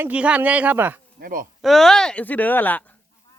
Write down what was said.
งขี้ข้านไงครับน่ะ แม่นบ่ เอ้ยสิเด้อล่ะ